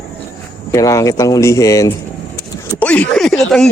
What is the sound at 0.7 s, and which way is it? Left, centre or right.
Speech, centre.